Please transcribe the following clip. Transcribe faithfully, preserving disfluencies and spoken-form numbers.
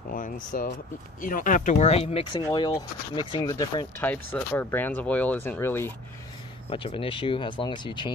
Ones. So you don't have to worry. Mixing oil, mixing the different types of, or brands of oil isn't really much of an issue as long as you change.